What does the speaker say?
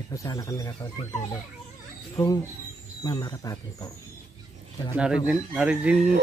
Po sana kami ng kaunting tulong kung mamarapatin po. Salamat po. Narin din.